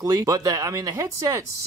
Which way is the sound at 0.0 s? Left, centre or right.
Right.